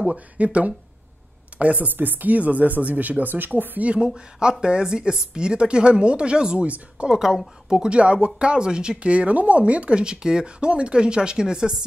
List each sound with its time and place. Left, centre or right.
0.4 s speech: right
1.9 s speech: right
3.8 s speech: right
6.6 s speech: right
7.1 s speech: centre
7.9 s speech: right
9.1 s speech: right; by 11.7 s centre